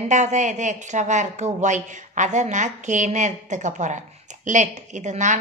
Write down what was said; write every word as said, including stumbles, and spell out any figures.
ரெண்டாவதாக எது எக்ஸ்ட்ராவாக இருக்குது? ஒய். அதை நான் கேன்னு எடுத்துக்க போகிறேன். லெட் இது நான்.